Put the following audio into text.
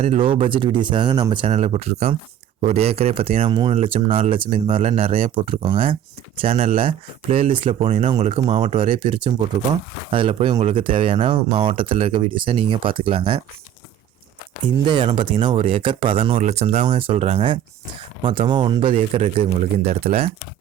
Low budget வீடியோஸாக நம்ம சேனலில் போட்டிருக்கோம். ஒரு ஏக்கரே பார்த்தீங்கன்னா 3 லட்சம், 4 லட்சம் இது மாதிரிலாம் நிறையா போட்டிருக்கோங்க. சேனலில் ப்ளேலிஸ்ட்டில் போனீங்கன்னா உங்களுக்கு மாவட்டம் வரைய பிரிச்சும் போட்டிருக்கோம். அதில் போய் உங்களுக்கு தேவையான மாவட்டத்தில் இருக்க வீடியோஸை நீங்கள் பார்த்துக்கலாங்க. இந்த இடம் பார்த்தீங்கன்னா ஒரு ஏக்கர் 11 லட்சம் தான் அவங்க சொல்கிறாங்க. மொத்தமாக 9 ஏக்கர் இருக்குது உங்களுக்கு இந்த இடத்துல.